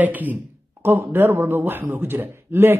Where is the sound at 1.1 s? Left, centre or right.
Right.